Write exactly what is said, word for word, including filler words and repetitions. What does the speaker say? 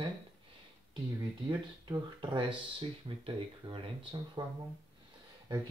Dividiert durch dreißig mit der Äquivalenzumformung.